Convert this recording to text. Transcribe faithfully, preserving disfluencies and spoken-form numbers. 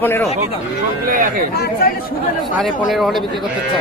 পনেরো, সাড়ে পনেরো হলে বিক্রি করতে চাই।